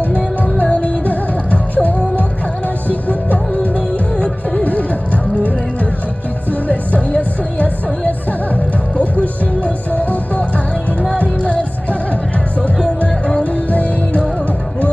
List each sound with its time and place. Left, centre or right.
0.0 s music: left
4.6 s music: left
6.7 s music: left
13.4 s music: left